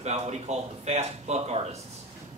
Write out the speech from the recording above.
About what he called the fast buck artists.